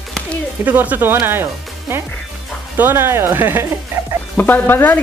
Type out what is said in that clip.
ഇത് കുറച്ച് തോനായോ? തോനായോ? 14.